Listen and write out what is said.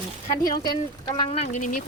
คันที่น้องเจนกำลังนั่งอยู่นี่มี